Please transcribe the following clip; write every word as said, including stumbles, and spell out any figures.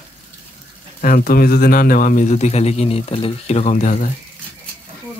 এখন তুমি যদি না নেও, আমি যদি খালি কিনি তাহলে কিরকম দেখা যায়?